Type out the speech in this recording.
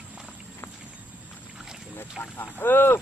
Ini tangkang.